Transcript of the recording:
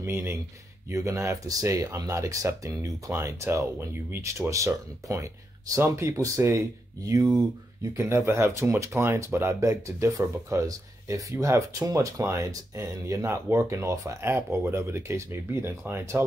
Meaning you're going to have to say, I'm not accepting new clientele when you reach to a certain point. Some people say you can never have too much clients, but I beg to differ, because if you have too much clients and you're not working off an app or whatever the case may be, then clientele